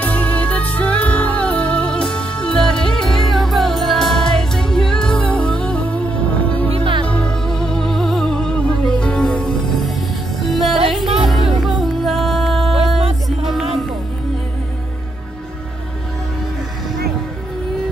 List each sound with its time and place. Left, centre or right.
0.0 s music: centre
6.8 s music: right
7.1 s music: centre